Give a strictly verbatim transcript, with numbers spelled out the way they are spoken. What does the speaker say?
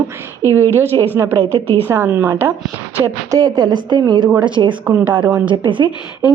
ఈ వీడియో చేసినప్పుడు అయితే తీసా అనమాట. చెప్తే తెలిస్తే మీరు కూడా చేసుకుంటారు అని చెప్పేసి.